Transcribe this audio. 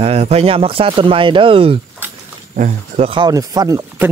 ພະຍາຍາມຮັກສາຕົ້ນໄມ້ເດີ. ເຄືອເຂົ້ານີ້ຟັນເປັນ